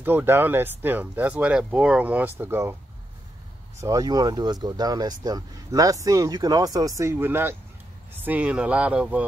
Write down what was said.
Go down that stem. That's where that borer wants to go. So all you want to do is go down that stem. Not seeing, you can also see we're not seeing a lot of